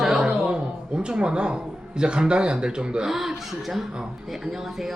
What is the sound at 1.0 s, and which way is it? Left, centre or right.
A man's voice, right.